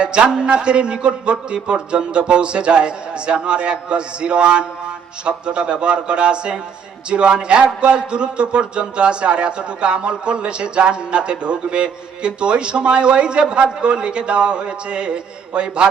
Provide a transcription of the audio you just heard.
জান্নাতের নিকটবর্তী পর্যন্ত পৌঁছে যায়। যেন আর এক গজ 01 শব্দটা ব্যবহার করা আছে, 01 এক গজ দূরত্ব পর্যন্ত আছে, আর এতটুকু আমল করলে সে জান্নাতে ঢুকবে। কিন্তু ওই সময় ওই যে ভাগ্য লিখে দেওয়া হয়েছে, ওই ভাগ্য।